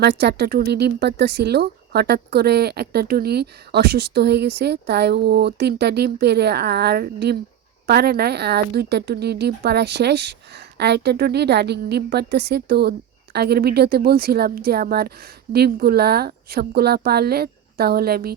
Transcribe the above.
আমার চারটা টুনি ডিম পাতা ছিল, হঠাৎ করে একটা টুনি অসুস্থ হয়ে গেছে, তাই ও তিনটা ডিম পেরে আর ডিম পারে নাই, আর দুইটা টুনি ডিম পাড়া শেষ, আর একটা টুনি রানিং ডিম পারতেছে। তো আগের ভিডিওতে বলছিলাম যে আমার ডিমগুলা সবগুলা পারলে তাহলে আমি